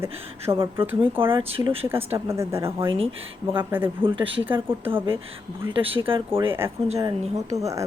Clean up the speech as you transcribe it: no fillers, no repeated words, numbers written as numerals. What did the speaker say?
সবার প্রথমেই করার ছিল, সে কাজটা আপনাদের দ্বারা হয়নি এবং আপনাদের ভুলটা স্বীকার করতে হবে। ভুলটা স্বীকার করে এখন যারা নিহত